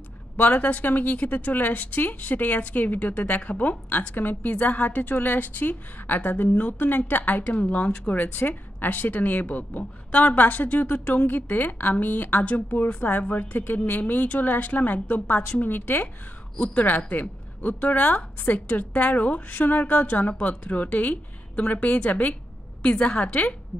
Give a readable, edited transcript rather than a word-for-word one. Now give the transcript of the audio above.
বলো তো আজকে আমি কি খেতে চলে আসছি, সেটাই আজকে এই ভিডিওতে দেখাবো। আজকে আমি পিৎজা হাটে চলে আসছি আর তাদের নতুন একটা আইটেম লঞ্চ করেছে আর সেটা নিয়ে বলবো। তো আমার বাসা যেহেতু টঙ্গীতে, আমি আজমপুর ফ্লাইওভার থেকে নেমেই চলে আসলাম একদম 5 মিনিটে উত্তরাতে। উত্তরা সেক্টর 13 সোনারগাঁও জনপথ রোডেই তোমরা পেয়ে যাবে পিৎজা হাটের।